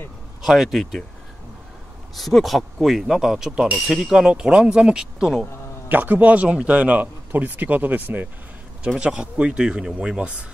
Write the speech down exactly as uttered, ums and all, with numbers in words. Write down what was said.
生えていて、すごいかっこいい。なんかちょっとあのセリカのトランザムキットの逆バージョンみたいな取り付け方ですね。めちゃめちゃかっこいいというふうに思います。